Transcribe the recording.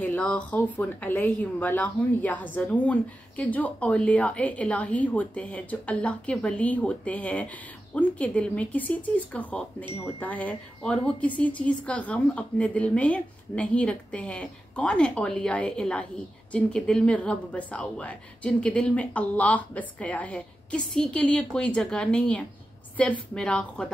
ला खौफुन अलैहिम वला हुम यहज़नून, कि जो औलिया इलाही होते हैं, जो अल्लाह के वली होते हैं, उनके दिल में किसी चीज़ का खौफ नहीं होता है और वो किसी चीज़ का गम अपने दिल में नहीं रखते हैं। कौन है औलिया इलाही? जिनके दिल में रब बसा हुआ है, जिनके दिल में अल्लाह बस गया है, किसी के लिए कोई जगह नहीं है, सिर्फ मेरा खुदा।